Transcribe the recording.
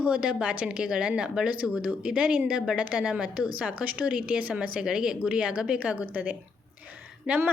ಹೋದ ಬಾಚಣಿಕೆಗಳನ್ನು ಬಳಸುವುದು. ಇದರಿಂದ ಬಡತನ ಮತ್ತು ಸಾಕಷ್ಟು ರೀತಿಯ ಸಮಸ್ಯೆಗಳಿಗೆ ಗುರಿಯಾಗಬೇಕಾಗುತ್ತದೆ. ನಮ್ಮ.